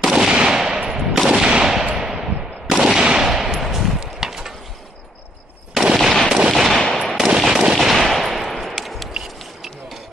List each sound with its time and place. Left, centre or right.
0.1 s gunshot: centre
3.0 s gunshot: right
3.3 s gunshot: centre
3.8 s a sound: centre
5.9 s gunshot: centre
6.5 s machine gun: centre
6.8 s machine gun: centre
7.2 s machine gun: centre
7.7 s gunshot: centre
9.1 s a sound: centre